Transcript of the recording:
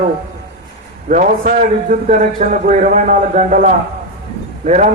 వ్యవసాయ విద్యుత్ కనెక్షన్లకు 24 గంటల నిరంతర.